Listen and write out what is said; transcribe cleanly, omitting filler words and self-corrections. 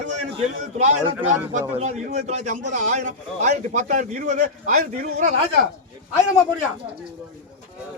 60, 870, 900, 910, 920, 950, 1000, 1010, 1020, 1020 ரூபா ராஜா. ஆயிரமா போடியா?